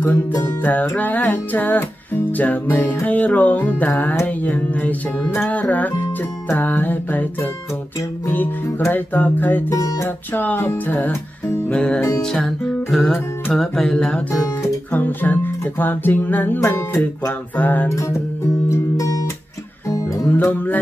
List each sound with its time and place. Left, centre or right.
0.1 s music: left
8.9 s music: left
11.7 s music: centre
12.9 s music: centre
14.9 s music: left
18.7 s music: left
20.2 s music: left